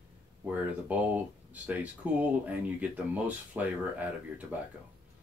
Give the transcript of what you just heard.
where the bowl stays cool and you get the most flavor out of your tobacco.